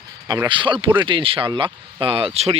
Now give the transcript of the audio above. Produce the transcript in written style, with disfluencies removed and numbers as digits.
আমরা স্বল্প রেটে ইনশাআল্লাহ ছড়িয়ে।